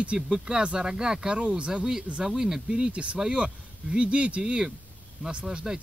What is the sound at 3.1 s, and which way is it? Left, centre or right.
Speech, right.